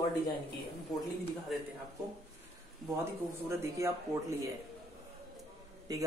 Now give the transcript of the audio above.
और डिजाइन की है। हम पोटली भी दिखा देते हैं आपको, बहुत ही खूबसूरत। देखिए आप पोटली है, देखिए।